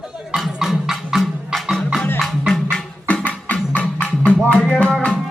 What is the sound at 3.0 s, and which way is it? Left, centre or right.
Music, left.